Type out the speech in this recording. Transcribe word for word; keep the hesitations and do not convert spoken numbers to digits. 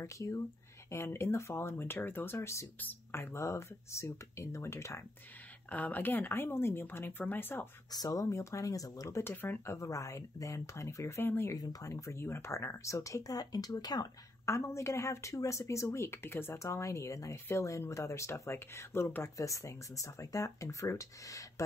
Barbecue. And in the fall and winter, those are soups. I love soup in the wintertime. Um, again, I am only meal planning for myself. Solo meal planning is a little bit different of a ride than planning for your family or even planning for you and a partner. So take that into account. I'm only gonna have two recipes a week because that's all I need. And then I fill in with other stuff like little breakfast things and stuff like that and fruit. But